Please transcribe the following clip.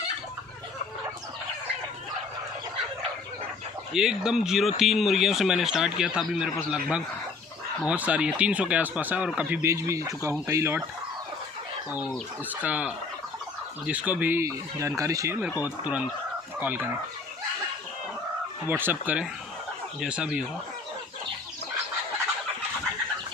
ये एकदम 03 मुर्गियों से मैंने स्टार्ट किया था। अभी मेरे पास लगभग बहुत सारी है, 300 के आसपास है, और कभी बेच भी चुका हूँ कई लॉट। तो इसका जिसको भी जानकारी चाहिए मेरे को तुरंत कॉल करें, व्हाट्सअप करें, जैसा भी हो।